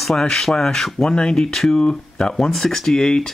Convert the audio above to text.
//192.168.